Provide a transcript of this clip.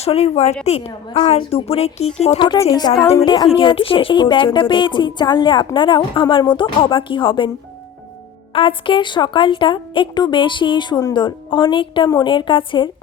আসলে worth it. আর দুপুরে কি কি কতটা ডিসকাউন্টে আমি আজকে এই ব্যাগটা পেয়েছি জানলে আপনারাও আমার মতো অবাকই হবেন। আজকের সকালটা একটু বেশিই সুন্দর, অনেকটা মনের কাছের।